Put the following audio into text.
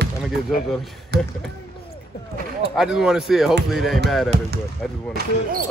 I'm gonna get JoJo. I just want to see it. Hopefully they ain't mad at us, but I just want to see it.